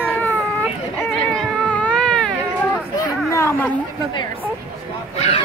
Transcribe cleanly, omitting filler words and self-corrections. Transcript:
No, Mommy.